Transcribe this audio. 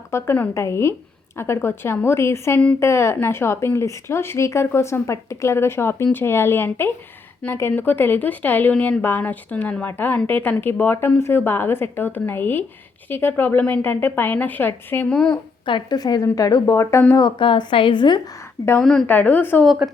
పక్కన ఉంటాయి. అక్కడికి వచ్చాము. రీసెంట్ నా షాపింగ్ లిస్ట్లో శ్రీకర్ కోసం పర్టికులర్గా షాపింగ్ చేయాలి అంటే నాకు ఎందుకో తెలీదు, స్టైల్ యూనియన్ బాగా నచ్చుతుంది అనమాట. అంటే తనకి బాటమ్స్ బాగా సెట్ అవుతున్నాయి. శ్రీకర్ ప్రాబ్లం ఏంటంటే పైన షర్ట్స్ ఏమో కరెక్ట్ సైజ్ ఉంటాడు, బాటమ్ ఒక సైజు డౌన్ ఉంటాడు. సో ఒక